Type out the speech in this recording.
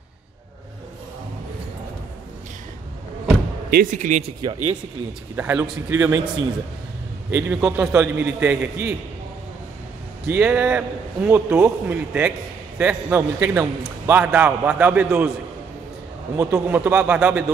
Esse cliente aqui, ó, esse cliente aqui da Hilux incrivelmente cinza. Ele me conta uma história de Militec aqui, que é um motor com Militec, certo? Não, Militec não, Bardahl B12. Um motor com motor Bardahl B12.